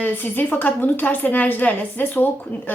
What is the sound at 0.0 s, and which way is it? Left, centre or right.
A woman's voice, left.